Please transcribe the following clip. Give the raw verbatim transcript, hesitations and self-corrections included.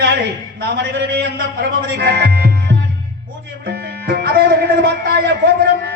நாம் அனைவருமே அந்த பரமபதி கட்டத்தில் நீராடி பூஜையை முடித்து அதோ வருகின்றது பார்த்தாயா கோபுரம்.